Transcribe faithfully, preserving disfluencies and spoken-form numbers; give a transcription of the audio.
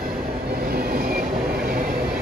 (no speech)